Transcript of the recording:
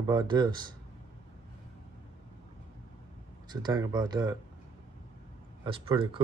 About this? What you think about that? That's pretty cool.